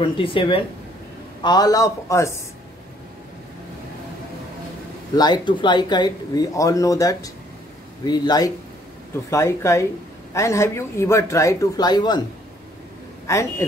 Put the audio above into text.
27. All of us like to fly kite. We all know that we like to fly kite. And have you ever tried to fly one? And